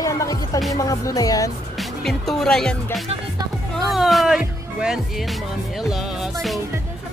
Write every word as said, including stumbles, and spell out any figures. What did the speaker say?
Ayan, nakikita niyo yung mga blue na yan. Pintura yan, guys. Hi! When in Manila. So,